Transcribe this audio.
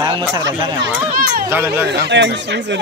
आं मोसाग्रा जागोन। जागोन जागोन आं।